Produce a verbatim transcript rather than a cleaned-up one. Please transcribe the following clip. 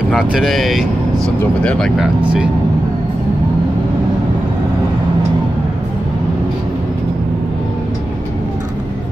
Not today. Sun's over there like that, see?